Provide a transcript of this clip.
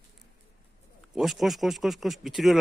Koş koş koş koş koş. Bitiriyorlar.